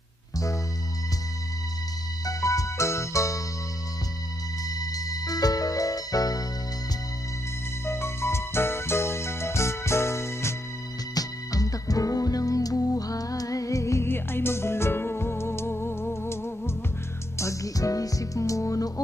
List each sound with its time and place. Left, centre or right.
2.2 s music: left
4.7 s music: left
7.9 s music: left
11.1 s music: left
14.1 s music: left
17.3 s music: left